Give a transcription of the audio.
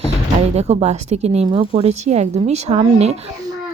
আর এই দেখো বাস থেকে নেমেও পড়েছি একদমই সামনে।